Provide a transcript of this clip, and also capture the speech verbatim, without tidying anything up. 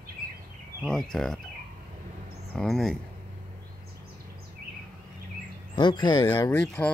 I like that. Kinda neat. Okay, I repotted.